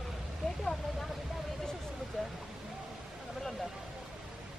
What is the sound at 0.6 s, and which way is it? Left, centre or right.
Speech, centre.